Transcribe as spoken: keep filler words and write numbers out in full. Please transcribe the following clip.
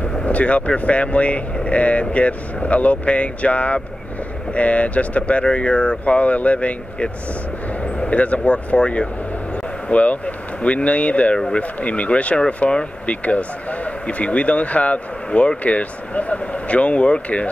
To help your family and get a low-paying job and just to better your quality of living, it's it doesn't work for you. Well, we need a ref- immigration reform because if we don't have workers, young workers.